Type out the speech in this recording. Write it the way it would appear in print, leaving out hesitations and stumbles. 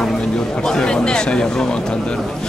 Miglior partita quando sei a Roma oltre al derby?